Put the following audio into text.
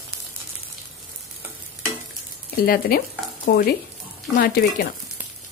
എല്ലാത്തിനെയും കോരി മാറ്റി വെക്കണം.